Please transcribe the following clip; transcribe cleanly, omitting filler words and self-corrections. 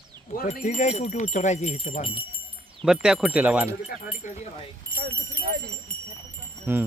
पण ती काय कुठे उतरायची इथं बांध. बरं, त्या खुटीला बांधा.